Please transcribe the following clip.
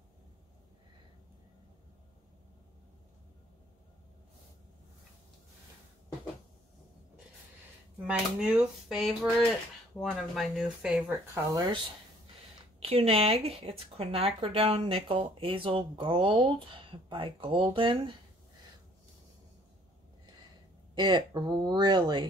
My new favorite, one of my new favorite colors, Qnag. It's Quinacridone Nickel Azo Gold by Golden. It really,